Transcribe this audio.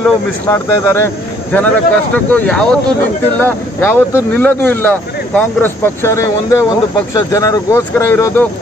Miss ಮಾಡ್ತಾ ಇದ್ದಾರೆ. ಜನರ ಕಷ್ಟಕ್ಕೂ ಯಾವತ್ತೂ ನಿಂತಿಲ್ಲ, ಯಾವತ್ತೂ ನಿಲ್ಲದೂ ಇಲ್ಲ. ಕಾಂಗ್ರೆಸ್ ಪಕ್ಷನೇ ಒಂದೇ ಒಂದು ಪಕ್ಷ ಜನರಿಗೋಸ್ಕರ ಇರೋದು.